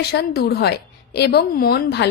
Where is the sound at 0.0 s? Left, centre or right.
Left.